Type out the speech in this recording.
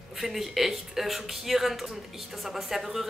Finde ich echt schockierend und ich das aber sehr berührend.